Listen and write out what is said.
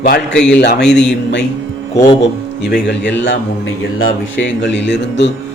வாழ்க்கையில் அமைதியின்மை, கோபம் இவைகள் எல்லாம் உன்னை எல்லா விஷயங்களிலிருந்து.